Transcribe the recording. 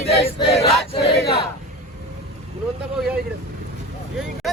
गुणवंत भाऊ, या इकडे.